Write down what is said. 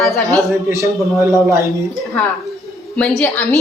आज आम्ही आज हे स्पेशल बनवायला लावलं आईने. हा, म्हणजे आम्ही.